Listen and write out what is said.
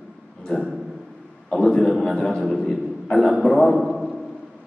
Enggak. Allah tidak mengatakan seperti itu. Al-abrar.